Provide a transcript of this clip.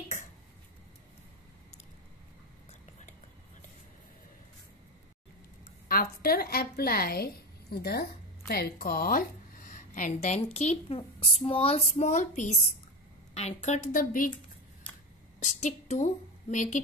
After apply the Fevicol and then keep small small piece and cut the big stick to make it.